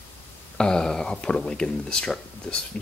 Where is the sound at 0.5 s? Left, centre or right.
Centre.